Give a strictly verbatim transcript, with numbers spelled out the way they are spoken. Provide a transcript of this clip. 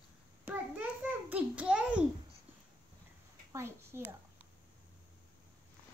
But this is the gate right here.